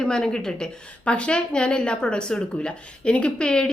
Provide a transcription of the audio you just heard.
വരുമാനം കിട്ടട്ടെ. പക്ഷേ ഞാൻ എല്ലാ പ്രൊഡക്ട്സും എടുക്കൂല. എനിക്ക് പേടി.